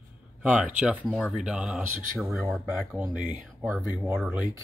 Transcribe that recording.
All right, Jeff from RV Diagnostics. Here we are back on the RV water leak.